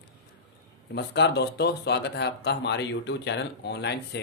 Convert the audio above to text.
नमस्कार दोस्तों, स्वागत है आपका हमारे YouTube channel online से।